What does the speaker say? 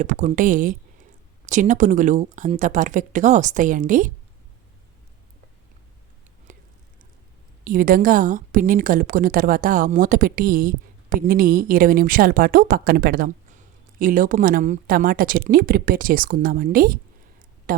కలుపుకుంటే చిన్న పునుగులు అంత పర్ఫెక్ట్గా వస్తాయండి. ఈ విధంగా పిండిని కలుపుకున్న తర్వాత మూత పెట్టి పిండిని 20 నిమిషాల పాటు పక్కన పెడదాం. ఈలోపు మనం టమాటా చట్నీ ప్రిపేర్ చేసుకుందామండి.